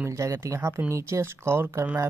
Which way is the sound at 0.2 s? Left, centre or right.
Right.